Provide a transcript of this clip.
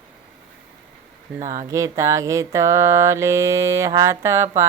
ना घेता घेतले हात.